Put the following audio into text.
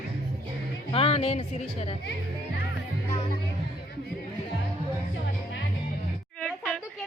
నేను శిరీషరా.